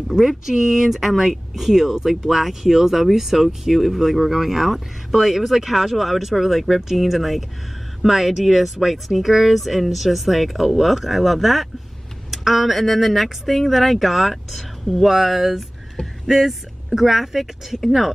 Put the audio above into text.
Ripped jeans and like heels, like black heels. That would be so cute if like we were going out. But like it was like casual, I would just wear with like ripped jeans and like my Adidas white sneakers, and it's just like a look. I love that. And then the next thing that I got was this graphic no,